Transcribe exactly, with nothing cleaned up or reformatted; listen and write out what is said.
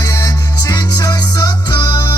지쳐 있었던.